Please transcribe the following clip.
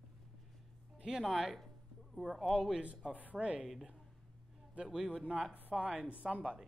He and I were always afraid that we would not find somebody.